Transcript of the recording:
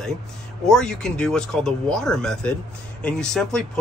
Or you can do what's called the water method, and you simply put